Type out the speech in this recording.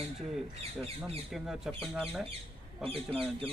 నుంచి చేస్తున్నాం. ముఖ్యంగా చెప్పంగానే పంపించిన జిల్లా.